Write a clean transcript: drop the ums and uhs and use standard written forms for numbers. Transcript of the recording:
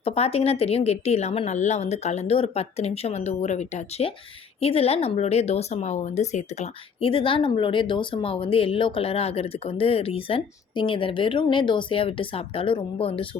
இப்போ பார்த்தீங்கன்னா தெரியும், கெட்டி இல்லாமல் நல்லா வந்து கலந்து ஒரு 10 நிமிஷம் வந்து ஊற விட்டாச்சு. இதில் நம்மளுடைய தோசை மாவு வந்து சேர்த்துக்கலாம். இதுதான் நம்மளுடைய தோசை மாவு வந்து எல்லோ கலராக ஆகிறதுக்கு வந்து ரீசன். நீங்கள் இதை வெறும்னே தோசையாக விட்டு சாப்பிட்டாலும் ரொம்ப வந்து.